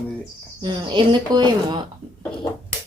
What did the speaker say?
ఎందుకో ఏమో.